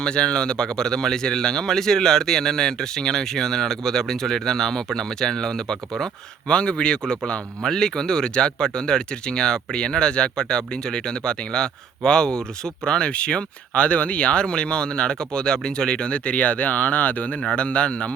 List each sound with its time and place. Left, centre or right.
0.0 s speech: centre